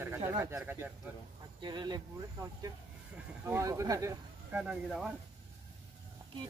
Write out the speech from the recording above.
Kacer, kacer, kacer. Kacer lebur, kacer. Oh, itu tadi. Kanan kita, Mas.